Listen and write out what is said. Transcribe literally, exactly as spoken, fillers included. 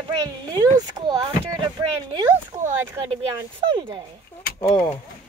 Brand new school. After the brand new school, it's going to be on Sunday. Oh.